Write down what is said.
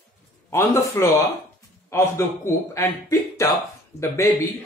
on the floor of the coop and picked up the baby.